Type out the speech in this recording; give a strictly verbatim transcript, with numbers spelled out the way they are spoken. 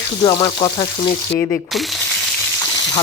শুধু আমার কথা শুনে খেয়ে দেখুন।